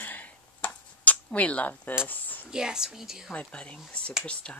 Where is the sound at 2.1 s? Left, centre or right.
Left.